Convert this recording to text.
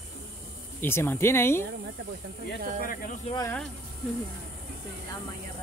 ¿Y se mantiene ahí? Claro, maestra, porque están Y esto es para que no se vaya, ¿eh? Sí, la malla.